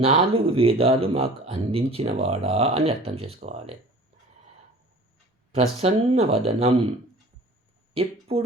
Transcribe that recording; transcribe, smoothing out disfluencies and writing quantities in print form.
నాలుగు వేదాలు మాకు అందించినవాడా అని అర్థం చేసుకోవాలి. ప్రసన్న వదనం, ఎప్పుడు.